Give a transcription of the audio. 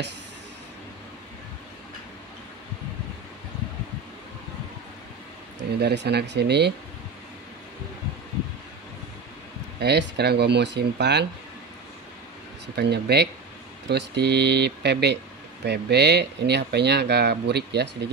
Ini dari sana ke sini. Oke, sekarang gua mau simpan. Simpannya back, terus di PB. PB ini HP-nya agak burik ya sedikit.